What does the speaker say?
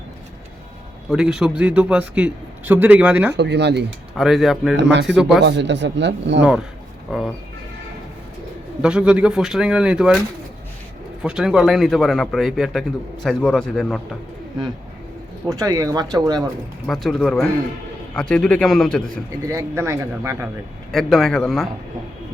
ওটা কি সবজি দোপাস কি সবজিটা কি মাদি না? সবজি মাদি। আর এই যে আপনার মাক্সি দোপাস হইতাছে আপনার নর। ও। দর্শক যদি কেউ পোস্টারিং নিতে পারেন, পোস্টারিং করার লাগে নিতে পারেন আপনারা। এই পেয়ারটা কিন্তু সাইজ বড় আছে, দেন নটটা। পোস্টার বাচ্চা উড়ায় পারবো। বাচ্চা উঠতে পারবে, হ্যাঁ? আচ্ছা, এই দুটো কেমন দাম চাইতেছেন? এদের একদম 1000 বাটার রেট। একদম 1000 না? হ্যাঁ।